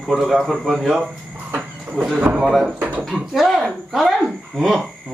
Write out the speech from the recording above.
Photographer पनि हो, उसले चाहिँ मलाई ए करण।